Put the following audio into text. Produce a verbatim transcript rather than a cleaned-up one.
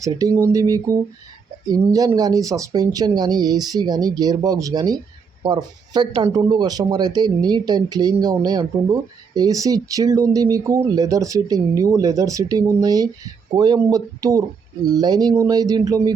Sitting ఉంది మీకు. Engine కానీ, సస్పెన్షన్ కానీ, ఏసీ కానీ, గేర్ బాక్స్ కానీ పర్ఫెక్ట్ అంటుండు కస్టమర్ అయితే. నీట్ అండ్ క్లీన్గా ఉన్నాయి అంటుండు. ఏసీ చిల్డ్ ఉంది మీకు. Leather seating, new leather seating ఉన్నాయి. కోయంబత్తూర్ లైనింగ్ ఉన్నాయి దీంట్లో మీకు.